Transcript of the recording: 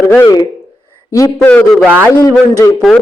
இப்போது வாயில் ஒன்றை.